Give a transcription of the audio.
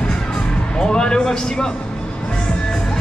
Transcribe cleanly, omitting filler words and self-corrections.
On va aller au maximum.